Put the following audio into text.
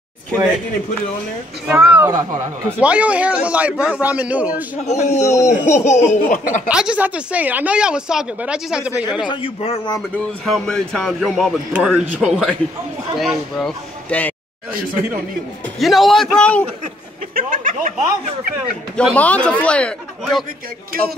Connect it and put it on there. No. Hold on, hold on, hold on. Why your hair look like burnt ramen noodles? Oh. I just have to say it. I know you all was talking, but I just have to bring that up. Every time you burn ramen noodles, how many times your mama burned your life? Dang, bro. Dang. So he don't need one. You know what, bro? Your mom's a failure. Your mom's a flare. Why you think I killed